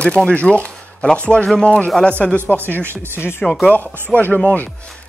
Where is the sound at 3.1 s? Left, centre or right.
Left.